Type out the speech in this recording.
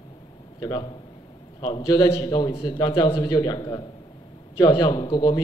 有没有？好，你就再启动一次，那这样是不是就两个？就好像我们 Google Meet。